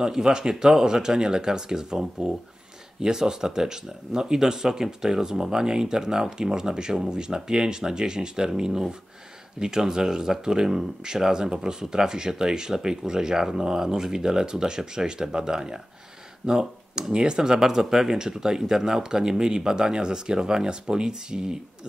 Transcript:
No i właśnie to orzeczenie lekarskie z WOMP-u jest ostateczne. No idąc sokiem tutaj rozumowania internautki, można by się umówić na 5, na 10 terminów, licząc, że za którymś razem po prostu trafi się tej ślepej kurze ziarno, a nuż widelec uda się przejść te badania. No, nie jestem za bardzo pewien, czy tutaj internautka nie myli badania ze skierowania z policji.